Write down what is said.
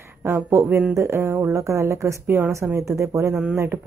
വെന്ത് ഉള്ളൊക്കെ നല്ല ക്രിസ്പി ആവണ സമയത്ത് ഇതേപോലെ നന്നായിട്ട്.